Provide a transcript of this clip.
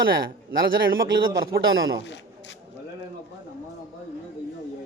ನಾಲ್ಕು ಜನ ಹೆಣ್ಮಕ್ಳು ಇರೋದು ಮರ್ತ್ಬಿಟ್ಟವನು ಅವನು. ಬಲ್ಲಾಳನೊಬ್ಬ, ನಮ್ಮನೊಬ್ಬ, ಇನ್ನೊಬ್ಬ.